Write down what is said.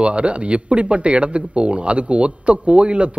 அது எப்படிப்பட்ட இடத்துக்கு போகணும், அதுக்கு ஒத்த கோயில.